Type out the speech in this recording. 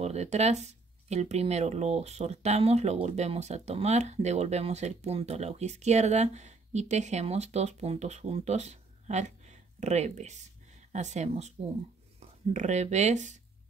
Por detrás. El primero lo soltamos, lo volvemos a tomar, devolvemos el punto a la aguja izquierda y tejemos dos puntos juntos al revés. Hacemos un revés.